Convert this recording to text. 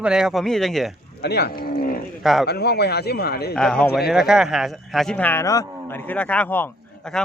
มาไหนครับพอมีจังซี่ อันเนี้ย ครับ อันห้องไว้55นี่ ห้องไว้ในราคา55เนาะอันนี้คือราคาห้องราคา